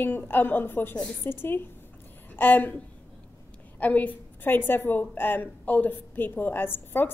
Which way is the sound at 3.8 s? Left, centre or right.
Left.